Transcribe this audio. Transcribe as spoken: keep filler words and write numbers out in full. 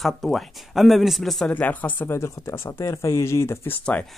خط واحد. اما بالنسبة لستايلات اللعب الخاصة بهذه الخطة أساطير فهي جيدة في style.